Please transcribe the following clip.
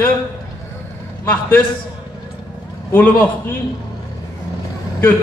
Mattis, Ole Morten.